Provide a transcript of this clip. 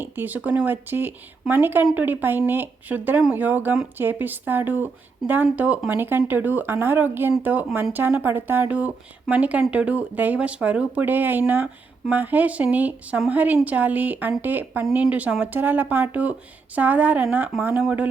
తీసుకుని వచ్చి మణికంఠుడిపైనే క్షుద్రయోగం చేపిస్తాడు. దాంతో మణికంఠుడు అనారోగ్యంతో మంచాన పడతాడు. మణికంఠుడు దైవ స్వరూపుడే అయిన మహేషుని సంహరించాలి అంటే 12 సంవత్సరాల పాటు సాధారణ మానవుడు.